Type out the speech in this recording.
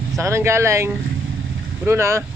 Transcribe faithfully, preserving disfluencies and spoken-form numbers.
Saan ka nang galing? Bruna?